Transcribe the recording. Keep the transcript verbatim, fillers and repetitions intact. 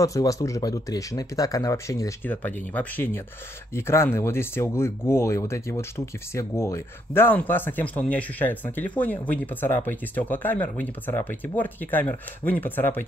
И у вас тут же пойдут трещины. Питак, она вообще не защитит от падений, вообще нет. Экраны, вот здесь все углы голые, вот эти вот штуки все голые. Да, он классно тем, что он не ощущается на телефоне, вы не поцарапаете стекла камер, вы не поцарапаете бортики камер, вы не поцарапаете.